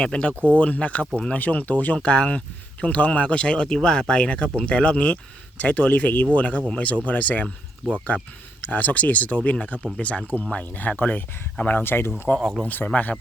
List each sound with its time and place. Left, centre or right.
0.0 s speech: left
7.8 s speech: centre
8.7 s speech: left
12.4 s speech: centre
12.6 s speech: left